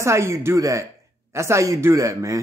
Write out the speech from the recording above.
That's how you do that. That's how you do that, man.